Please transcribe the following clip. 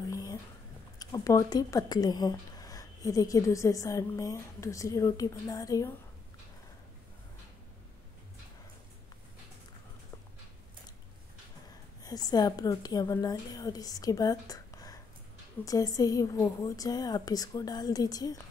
हुई हैं और बहुत ही पतले हैं। ये देखिए दूसरे साइड में दूसरी रोटी बना रही हूँ। ऐसे आप रोटियां बना लें और इसके बाद जैसे ही वो हो जाए आप इसको डाल दीजिए।